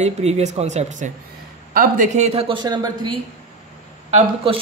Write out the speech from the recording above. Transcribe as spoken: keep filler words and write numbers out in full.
Previous concepts हैं। अब देखें, ये था question number three. अब क्वेश्चन।